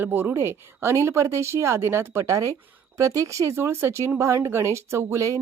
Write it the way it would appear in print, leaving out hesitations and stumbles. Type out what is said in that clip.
Borude, Anil Pardeshi, Adinath Patare, Pratik Shejul, Sachin Bhand, Ganesh Chougule.